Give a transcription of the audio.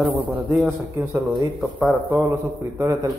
Muy buenos días, aquí un saludito para todos los suscriptores del